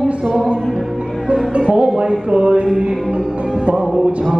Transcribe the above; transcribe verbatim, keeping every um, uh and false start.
桑，可畏懼浮沉。